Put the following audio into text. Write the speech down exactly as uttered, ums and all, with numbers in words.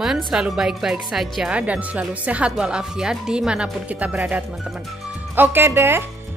Selalu baik-baik saja dan selalu sehat walafiat dimanapun kita berada, teman-teman. Oke deh.